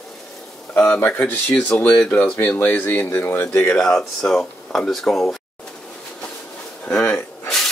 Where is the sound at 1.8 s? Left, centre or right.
Centre.